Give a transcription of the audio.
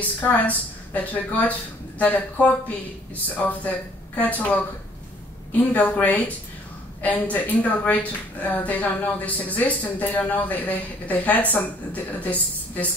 Cards that we got that are copies of the catalog in Belgrade, and in Belgrade they don't know this exists, and they don't know they had some this.